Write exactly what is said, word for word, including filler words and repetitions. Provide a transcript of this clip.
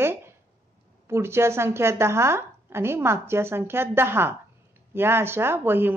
पुढच्या संख्या दहा आणि मागच्या संख्या दहा या अशा वही.